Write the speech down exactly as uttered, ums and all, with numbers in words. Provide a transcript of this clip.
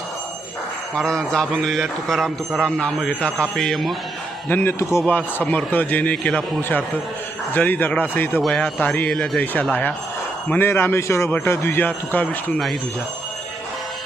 महाराजांचा अभंग लिहिला आहे, तुकाराम तुकाराम नाम घेता कापे यम, धन्य तुकोबा समर्थ जेने केला पुरुषार्थ, जळी दगडासहित वह्या तारी येल्या जैशा लाह्या, म्हणे रामेश्वर भट द्विजा तुका विष्णू नाही तुझ्या.